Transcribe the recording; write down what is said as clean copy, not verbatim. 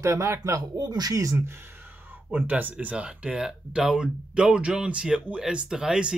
Der Markt nach oben schießen. Und das ist er, der Dow Jones hier, US 30.